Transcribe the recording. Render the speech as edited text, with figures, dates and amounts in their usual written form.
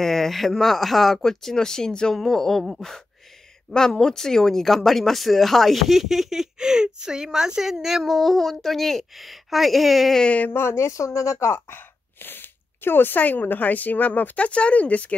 まあ、こっちの心臓も、まあ、持つように頑張ります。はい。すいませんね、もう本当に。はい、まあね、そんな中、今日最後の配信は、まあ、2つあるんですけ